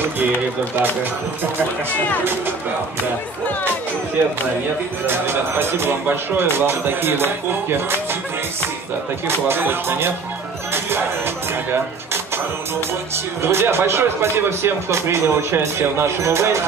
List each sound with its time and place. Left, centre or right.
5.0 s speech: right
9.5 s speech: right
10.7 s music: right
13.1 s speech: right